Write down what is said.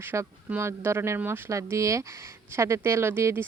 সব ধরনের মশলা দিয়ে সাথে তেলও দিয়ে দিছি।